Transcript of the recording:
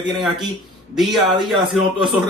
Tienen aquí día a día haciendo todos esos.